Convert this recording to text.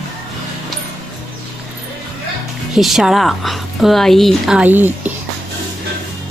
ही शाळा अ आई आई.